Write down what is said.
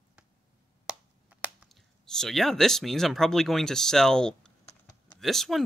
So yeah, this means I'm probably going to sell this one.